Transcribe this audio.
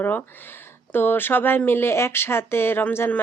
তো সবাই মিলে একসাথে রমজান।